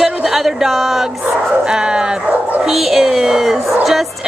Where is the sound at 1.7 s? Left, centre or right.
Centre.